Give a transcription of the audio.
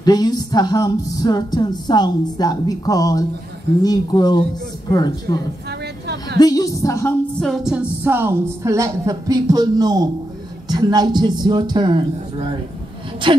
They used to hum certain songs that we call Negro spiritual. They used to hum certain songs to let the people know tonight is your turn. That's right.